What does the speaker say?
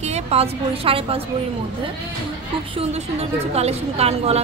5 ভরি 5.5 ভরির মধ্যে খুব সুন্দর সুন্দর কিছু কালেকশন কান গলা।